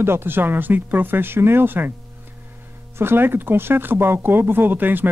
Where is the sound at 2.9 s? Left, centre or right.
Right.